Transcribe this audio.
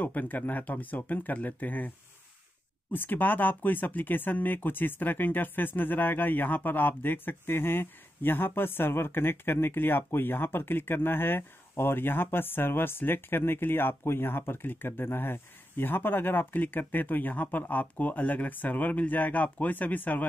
Open करना है, तो हम इसे ओपन कर लेते हैं। उसके बाद आपको इस एप्लीकेशन में कुछ इस तरह का इंटरफेस नजर आएगा। यहाँ पर आप देख सकते हैं, यहाँ पर सर्वर कनेक्ट करने के लिए आपको यहाँ पर क्लिक करना है और यहाँ पर सर्वर सिलेक्ट करने के लिए आपको यहाँ पर क्लिक कर देना है। यहाँ पर अगर आप क्लिक करते हैं तो यहाँ पर आपको अलग अलग सर्वर मिल जाएगा। आप कोई सा भी सर्वर